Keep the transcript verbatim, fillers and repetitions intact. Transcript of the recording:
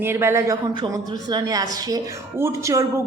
দিনের বেলা যখন সমুদ্র স্নানে আসছে, উট চড়বো।